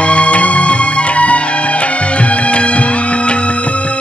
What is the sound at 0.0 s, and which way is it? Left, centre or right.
Music, left.